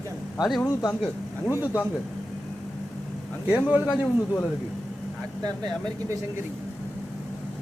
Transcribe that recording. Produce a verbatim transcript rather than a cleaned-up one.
அடி உளுந்து அங்கு உளுந்து அங்கு கேம்பு அடி உளுந்து தோல இருக்கு. அத்தார்ல அமெரிக்கன் பேஸ் எங்க இருக்கு?